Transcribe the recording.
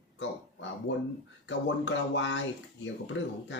ก็วนกระวนกระวายเกี่ยวกับเรื่องของการ